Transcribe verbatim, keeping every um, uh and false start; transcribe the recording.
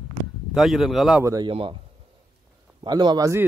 تاجر الغلابة ده يا جماعة. معلم أبو عزيز.